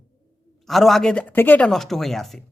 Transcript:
আরও আগে থেকে এটা নষ্ট হয়ে আছে।